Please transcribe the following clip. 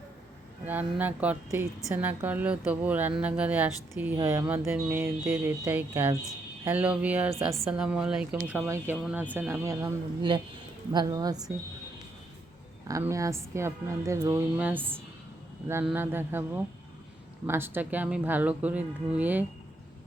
রান্না করতে ইচ্ছে না করলেও তবুও রান্নাঘরে আসতেই হয়, আমাদের মেয়েদের এটাই কাজ। হ্যালো ভিউয়ার্স, আসসালামু আলাইকুম। সবাই কেমন আছেন? আমি আলহামদুলিল্লাহ ভালো আছি। আমি আজকে আপনাদের রুই মাছ রান্না দেখাবো। মাছটাকে আমি ভালো করে ধুয়ে।